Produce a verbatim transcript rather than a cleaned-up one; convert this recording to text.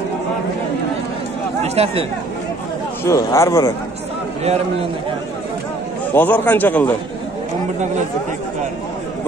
Nechtasi? Shu har biri. Bir yarim milliondan kam. Bozor qancha qildi? O'n birdan qilasiz tekislar.